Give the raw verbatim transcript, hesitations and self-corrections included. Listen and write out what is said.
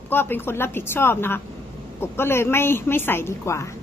ก็เป็นคนรับผิดชอบนะคะ กบก็เลยไม่ไม่ใส่ดีกว่า